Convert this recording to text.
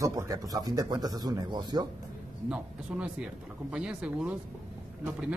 Porque pues a fin de cuentas es un negocio. No, eso no es cierto. La compañía de seguros, lo primero